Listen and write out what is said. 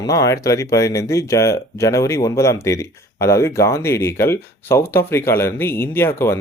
1915 ஜனவரி 9ஆம் தேதி. அதாவது காந்தியடிகள் சவுத் ஆப்பிரிக்காவிலேருந்து இந்தியாவுக்கு.